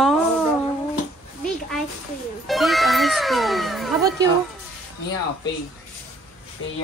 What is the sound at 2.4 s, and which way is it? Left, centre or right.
Speech, centre.